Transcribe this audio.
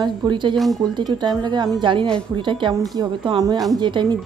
বড়িটা যখন গলতে একটু টাইম লাগে, আমি জানি না এই ভুঁড়িটা কেমন কী হবে। তো আমি যে টাইমে।